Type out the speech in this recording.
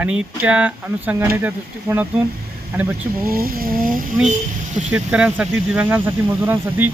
आणि त्या अनुषंगाने, त्या दृष्टिकोनातून आणि बच्चू भाऊनी तो शेतकऱ्यांसाठी, दिव्यांगांसाठी, मजुरांसाठी.